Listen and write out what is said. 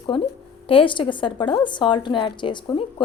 టేస్ట్కి సరిపడా సాల్ట్ని యాడ్ చేసుకుని.